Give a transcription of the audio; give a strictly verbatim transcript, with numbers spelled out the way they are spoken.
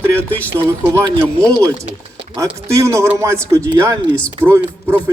Патріотичного виховання молоді, активну громадську діяльність, професійну.